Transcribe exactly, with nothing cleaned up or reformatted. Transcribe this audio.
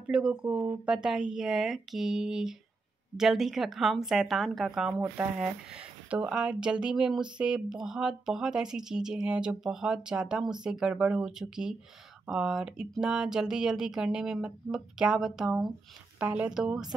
आप लोगों को पता ही है कि जल्दी का काम शैतान का काम होता है। तो आज जल्दी में मुझसे बहुत बहुत ऐसी चीज़ें हैं जो बहुत ज़्यादा मुझसे गड़बड़ हो चुकी और इतना जल्दी जल्दी करने में मतलब क्या बताऊं। पहले तो।